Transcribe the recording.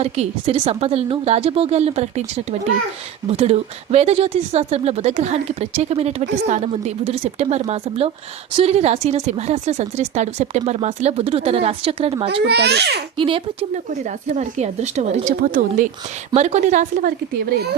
వారికి సిరి సంపదలను, రాజభోగాలను ప్రకటించినటువంటి బుధుడు. వేద జ్యోతిష శాస్త్రంలో బుధగ్రహానికి ప్రత్యేకమైనటువంటి స్థానం ఉంది. బుధుడు సెప్టెంబర్ మాసంలో సూర్యుని రాశి అయిన సింహరాశిలో సంచరిస్తాడు. సెప్టెంబర్ మాసంలో బుధుడు తన రాశి చక్రాన్ని మార్చుకుంటాడు. ఈ నేపథ్యంలో కొన్ని రాశుల వారికి అదృష్టం వరించబోతూ ఉంది. మరికొన్ని రాశుల వారికి తీవ్ర ఇబ్బందులు.